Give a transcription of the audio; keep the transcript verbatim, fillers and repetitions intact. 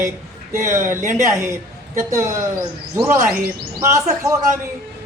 ते लेंडे आहेत, त्यात झुरळ आहेत, मग असं खावं का आम्ही?